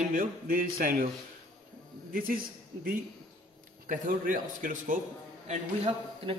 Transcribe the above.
Wave, this is sine wave. This is the cathode ray oscilloscope, and we have connected.